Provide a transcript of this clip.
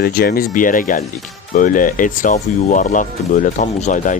Geleceğimiz bir yere geldik. Böyle etrafı yuvarlaktı, böyle tam uzaydaymış.